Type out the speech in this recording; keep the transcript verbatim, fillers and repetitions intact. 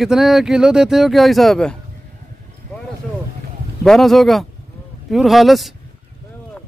कितने किलो देते हो, क्या हिसाब है? बारह सौ। बारह सौ का प्योर खालस।